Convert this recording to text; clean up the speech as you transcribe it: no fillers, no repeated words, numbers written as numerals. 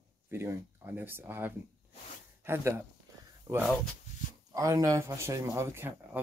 Videoing. I haven't had that. Well, I don't know if I show you my other.